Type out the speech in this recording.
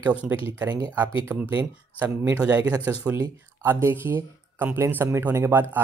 के ऑप्शन पे क्लिक करेंगे, आपकी कंप्लेन सबमिट हो जाएगी सक्सेसफुली। आप देखिए कंप्लेन सबमिट होने के बाद।